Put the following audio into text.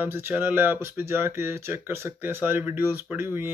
नाम से चैनल है, आप उस पर जाके चेक कर सकते हैं, सारी वीडियोस पड़ी हुई हैं।